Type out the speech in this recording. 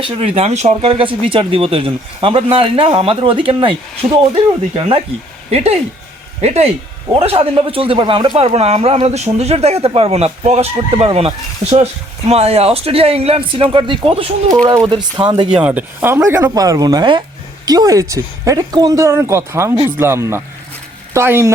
আমি সরকারের কাছে বিচার দিব তো এর জন্য। আমরা নারী না, আমাদের অধিকার নাই, শুধু ওদের অধিকার নাকি? এটাই এটাই ওরা স্বাধীনভাবে চলতে পারবে, আমরা পারবো না। আমরা আমাদের সৌন্দর্য দেখাতে পারবো না, প্রকাশ করতে পারবো না। অস্ট্রেলিয়া, ইংল্যান্ড, শ্রীলঙ্কার দিকে কত সুন্দর ওরা ওদের স্থান দেখিয়ে হাঁটে, আমরা কেন পারবো না? হ্যাঁ, কি হয়েছে? এটা কোন ধরনের কথা আমি বুঝলাম না। টাইম।